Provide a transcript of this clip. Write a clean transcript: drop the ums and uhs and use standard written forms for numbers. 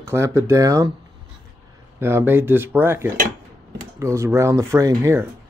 Clamp it down. Now I made this bracket. Goes around the frame here.